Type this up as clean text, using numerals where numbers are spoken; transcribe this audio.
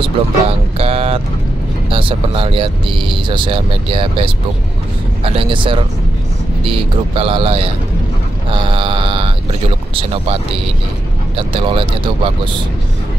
Sebelum berangkat, nah, saya pernah lihat di sosial media Facebook ada yang nge-share di grup Kalala ya, berjuluk Senopati ini, dan teloletnya tuh bagus.